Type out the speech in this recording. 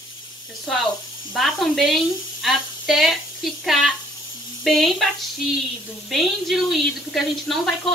Pessoal, batam bem até ficar bem batido, bem diluído, porque a gente não vai